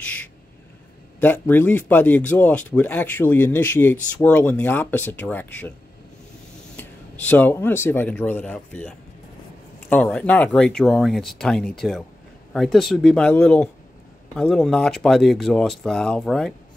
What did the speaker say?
That relief by the exhaust would actually initiate swirl in the opposite direction. So I'm going to see if I can draw that out for you. All right, not a great drawing, it's tiny too. All right, this would be my little notch by the exhaust valve, right?